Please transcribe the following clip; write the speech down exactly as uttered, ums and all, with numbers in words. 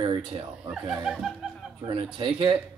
Fairy tale, okay? So we're gonna take it.